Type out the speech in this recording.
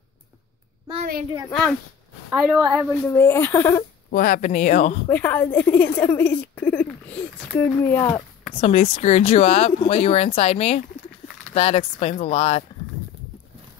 Mom, Andrew. Mom, I know what happened to me. What happened to you? When I was in here, somebody screwed me up. Somebody screwed you up while you were inside me? That explains a lot.